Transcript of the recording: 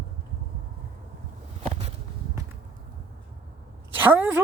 장수.